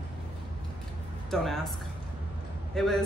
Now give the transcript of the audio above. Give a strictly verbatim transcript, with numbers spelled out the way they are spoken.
Don't ask. It was